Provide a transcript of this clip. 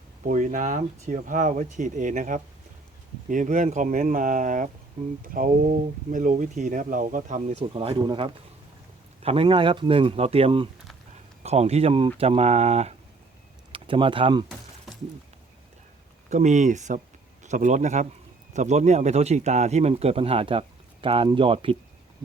ปุ๋ยน้ำชีวภาพไว้ฉีดเองนะครับ มีเพื่อนคอมเมนต์มาครับเขาไม่รู้วิธีนะครับ เราก็ทำในสูตรของเราให้ดูนะครับ ทำง่ายๆครับหนึ่งเราเตรียม ของที่จะมาทำ ก็มีสับปะรดนะครับสับปะรดเนี่ยเป็นโทฉีกตาที่มันเกิดปัญหาจากการหยอดผิด